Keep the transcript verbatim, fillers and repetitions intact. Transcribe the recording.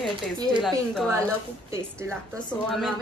हे tasty pink वालं खूप टेस्टी लागतं. सो आम्ही.